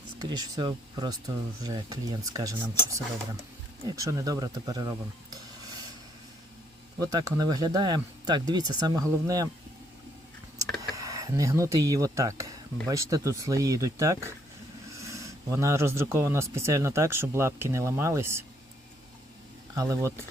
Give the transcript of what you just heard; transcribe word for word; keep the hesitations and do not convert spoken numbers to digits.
Скоріш всього, просто вже клієнт скаже нам, чи все добре. Якщо не добре, то переробимо. Отак вона виглядає. Так, дивіться, саме головне — не гнути її отак. Бачите, тут слої йдуть так. Вона роздрукована спеціально так, щоб лапки не ламались. Але от.